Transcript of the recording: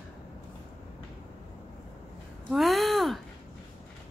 Wow.